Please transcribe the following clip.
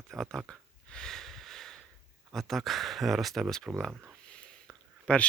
А так росте безпроблемно. Перші